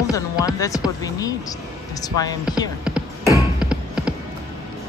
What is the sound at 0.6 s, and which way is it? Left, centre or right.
Speech, centre.